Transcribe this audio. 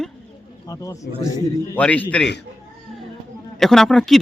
ওর স্ত্রী। এখন আপনারা কি